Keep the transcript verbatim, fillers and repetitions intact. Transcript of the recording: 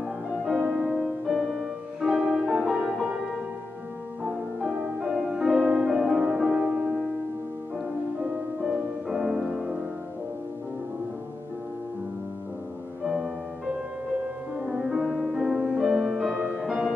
(no speech)